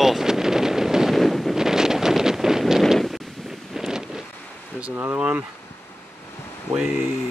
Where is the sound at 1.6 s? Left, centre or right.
Centre.